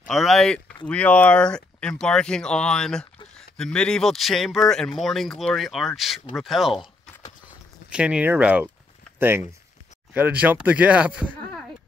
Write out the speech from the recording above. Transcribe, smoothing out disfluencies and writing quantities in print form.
All right, we are embarking on the Medieval Chamber and Morning Glory Arch Rappel. Canyoneer route thing. Got to jump the gap. Hi.